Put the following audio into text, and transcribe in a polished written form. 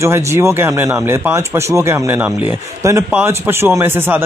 जो है जीवों के हमने नाम लिए, 5 पशुओं के हमने नाम लिए। तो इन 5 पशुओं में से साधक।